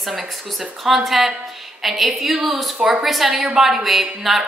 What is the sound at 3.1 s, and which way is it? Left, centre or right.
A woman's voice, centre.